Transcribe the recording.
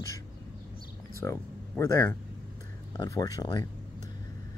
So we're there, unfortunately.